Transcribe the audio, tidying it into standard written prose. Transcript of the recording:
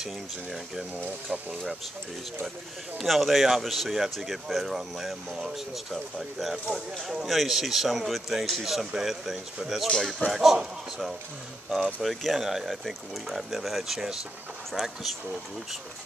Teams in there and get them all a couple of reps apiece. But, you know, they obviously have to get better on landmarks and stuff like that. But, you know, you see some good things, see some bad things, but that's why you practice them. So, but again, I think I've never had a chance to practice four groups.